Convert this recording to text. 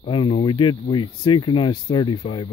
I don't know, we synchronized 35